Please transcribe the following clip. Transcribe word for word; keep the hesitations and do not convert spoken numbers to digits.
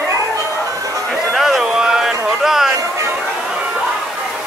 Here's another one. Hold on.